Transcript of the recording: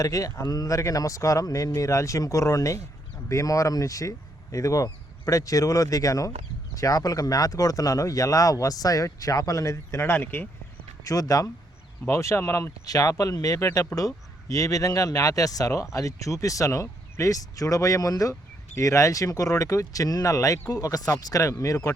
అందరికీ నమస్కారం. నేను మీ రాయలసీమ కుర్రోడిని, భీమవరం నుంచి. ఇదిగో ఇప్పుడే చెరువులో దిగాను, చేపలకు మేత కొడుతున్నాను. ఎలా వస్తాయో చేపలు అనేది తినడానికి చూద్దాం. బహుశా మనం చేపలు మేపేటప్పుడు ఏ విధంగా మేతేస్తారో అది చూపిస్తాను. ప్లీజ్ చూడబోయే ముందు ఈ రాయలసీమ కుర్రోడికి చిన్న లైక్, ఒక సబ్స్క్రైబ్ మీరు.